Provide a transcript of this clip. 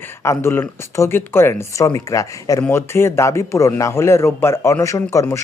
আন্দোলন স্থগিত করেন শ্রমিকরা। এর মধ্যে দাবি পূরণ না হলে রোববার অনশন কর্মসূচি।